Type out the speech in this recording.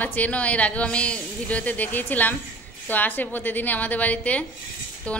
চেনো, এর আগেও আমি ভিডিওতে দেখিয়েছিলাম। তো আসে প্রতিদিনই আমাদের বাড়িতে। তো।